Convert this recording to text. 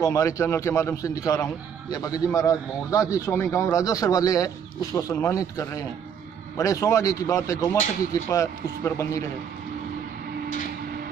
हमारे चैनल के माध्यम से दिखा रहा हूँ। ये भगत जी महाराज भंवरदास जी स्वामी गांव राजासर वाले हैं, उसको सम्मानित कर रहे हैं। बड़े सौभाग्य की बात है, गौ माता की कृपा उस पर बनी रहे।